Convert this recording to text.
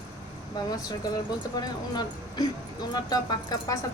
বা master colour বলতে পারেন। ওনারটা পাক্কা 5 হাত।